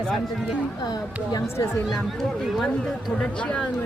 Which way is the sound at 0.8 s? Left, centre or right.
Left.